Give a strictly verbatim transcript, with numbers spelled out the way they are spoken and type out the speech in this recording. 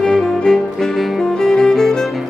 (no speech)